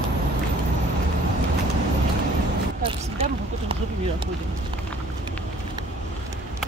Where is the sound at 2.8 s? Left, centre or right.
Centre.